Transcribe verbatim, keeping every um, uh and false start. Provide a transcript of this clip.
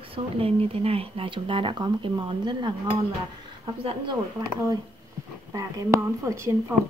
Sốt lên như thế này là chúng ta đã có một cái món rất là ngon và hấp dẫn rồi các bạn ơi. Và cái món phở chiên phồng.